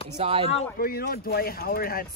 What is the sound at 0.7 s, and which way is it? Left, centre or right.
Speech, left.